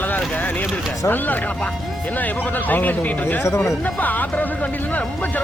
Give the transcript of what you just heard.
நல்லா இருக்கேன், நீ எப்படி இருக்க? நல்லா இருக்கப்பா. என்ன எப்ப பார்த்தாலும் சைக்கிள் சுத்திட்டு இருக்க? சத்தம் பண்ணாத. என்னப்பா ஆத்திரத்துக்கு வண்டியில ரொம்ப.